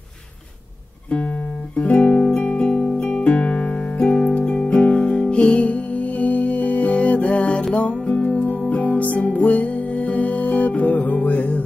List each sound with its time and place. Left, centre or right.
1.8 s guitar: left
3.1 s music: left